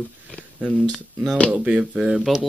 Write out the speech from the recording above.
And now it'll be a bubble.